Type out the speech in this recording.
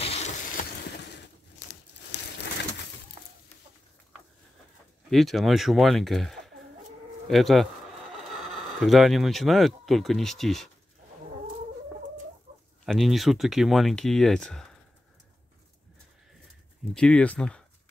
Видите, она еще маленькая. Это когда они начинают только нестись, они несут такие маленькие яйца. Интересно.